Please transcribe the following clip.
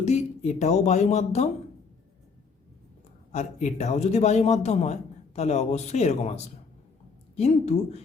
যদি এটাও বায়ু মাধ্যম আর এটাও যদি বায়ু মাধ্যম হয়, তাহলে অবশ্যই এরকম আসবে। কিন্তু